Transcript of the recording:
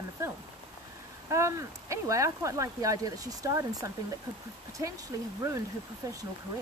The film. Anyway, I quite like the idea that she starred in something that could potentially have ruined her professional career.